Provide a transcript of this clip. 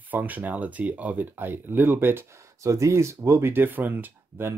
functionality of it a little bit. So these will be different than